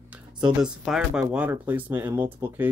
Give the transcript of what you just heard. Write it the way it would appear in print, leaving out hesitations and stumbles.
So this fire by water placement in multiple